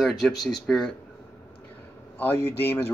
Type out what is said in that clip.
There, gypsy spirit. All you demons.